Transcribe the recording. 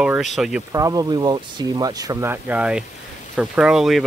So you probably won't see much from that guy for probably